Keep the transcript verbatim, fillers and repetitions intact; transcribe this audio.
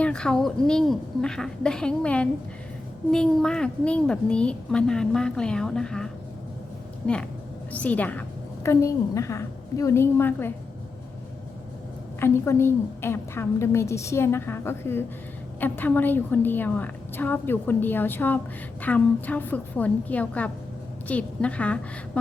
เนี่ยเขานิ่งนะคะ The Hangman นิ่งมากนิ่งแบบนี้มานานมากแล้วนะคะ เนี่ยสี่ดาบก็นิ่งนะคะ อยู่นิ่งมากเลย อันนี้ก็นิ่งแอบทำ The Magician นะคะ ก็คือแอบทำอะไรอยู่คนเดียวอะ่ะ ชอบอยู่คนเดียวชอบทำชอบฝึกฝนเกี่ยวกับจิตนะคะ